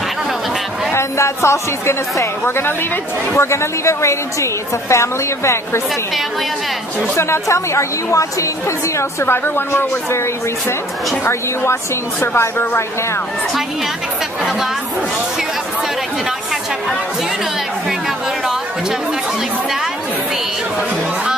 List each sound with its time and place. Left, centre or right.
0.9 s a woman's voice: left
7.2 s a woman's voice: left
11.2 s a woman's voice: left